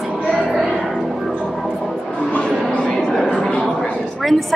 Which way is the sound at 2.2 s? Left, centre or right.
Left.